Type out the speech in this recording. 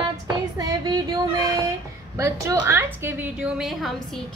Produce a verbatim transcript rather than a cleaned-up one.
आज के इस नए वीडियो में। बच्चों, आज के वीडियो में हम सीख।